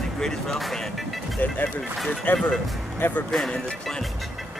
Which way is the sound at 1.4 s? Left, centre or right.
Left.